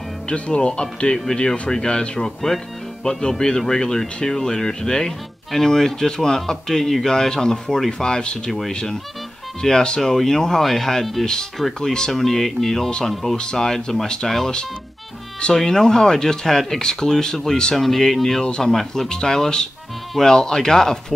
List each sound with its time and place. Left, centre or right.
0.3 s speech: left
9.6 s speech: left; by 13.4 s centre
13.4 s speech: left
13.7 s speech: centre
15.5 s speech: centre
17.7 s speech: centre